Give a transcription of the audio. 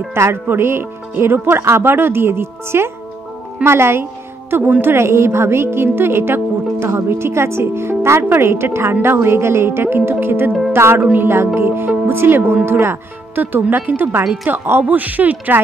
তারপরে এর ওপর আবারও দিয়ে দিচ্ছে মালাই। তো বন্ধুরা, এইভাবেই কিন্তু এটা করতে হবে, ঠিক আছে? তারপরে এটা ঠান্ডা হয়ে গেলে এটা কিন্তু খেতে দারুণই লাগে, বুঝলে বন্ধুরা? তো তোমরা কিন্তু বাড়িতে অবশ্যই ট্রাই।